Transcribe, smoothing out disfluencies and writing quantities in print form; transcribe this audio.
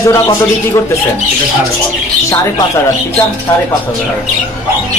জোড়া কত বিক্রি করতেছেন? 5,500। ঠিক আছে, 5,500।